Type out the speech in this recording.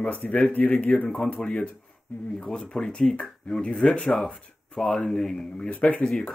Was die Welt dirigiert und kontrolliert, die große Politik und die Wirtschaft vor allen Dingen. I mean, especially the